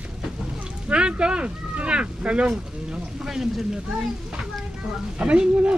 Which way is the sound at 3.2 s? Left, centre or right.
Centre.